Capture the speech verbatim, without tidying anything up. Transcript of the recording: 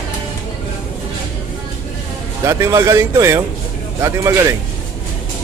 Dating magaling to eh, oh. Dating magaling.